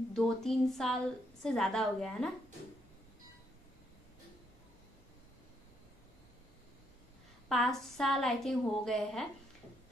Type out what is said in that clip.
2-3 साल से ज़्यादा हो गया है ना, 5 साल I think हो गए हैं।